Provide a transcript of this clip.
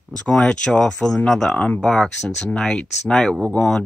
I'm just going to hit you off with another unboxing tonight. Tonight we're going to